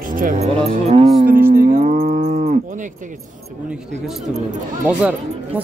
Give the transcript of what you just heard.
Bolasi ho'kiz. Suti nechta ekan? 12 taga suti. 12 taga suti bor. Bozor.